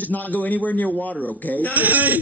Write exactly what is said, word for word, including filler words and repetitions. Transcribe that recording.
Just not go anywhere near water, okay?